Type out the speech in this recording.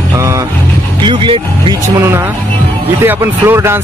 क्लुगलेट beach म्हणून हा, इथे आपण फ्लोर डान्स.